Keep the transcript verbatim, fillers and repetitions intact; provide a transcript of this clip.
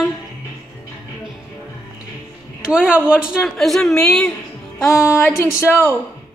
Do I have lots of them? Is it me? Uh, I think so.